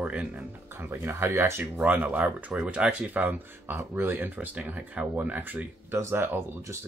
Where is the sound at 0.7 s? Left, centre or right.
Right.